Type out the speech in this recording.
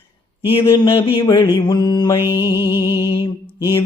இது நபி வழி உண்மை. இது.